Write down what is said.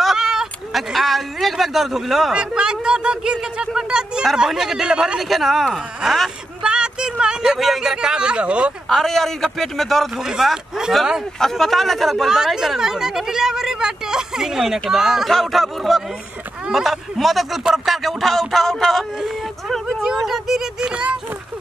एक बैग दर्द हो गेलो। एक बार दर्द गिर के छटपटा दिए। तार बहनिया के डिलीवरी नहीं के ना? हां। बा 3 महीना। ए भैया, इनका का भइल बा हो? अरे यार, इनका पेट में दर्द हो गइल बा। चल अस्पताल ना चल पड़ी, दवाई करा। महीना के डिलीवरी बाटे। 3 महीना के बाद। उठा उठा बुरबक, बता मदद कर परोपकार के, उठा उठा उठा। बुची उठा धीरे धीरे।